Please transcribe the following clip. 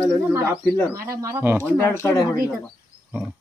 ಆ ಪಿಲ್ಲರ್ ಒಂದೆರಡು ಕಡೆ ಹೊಡಿಲ್ಲ.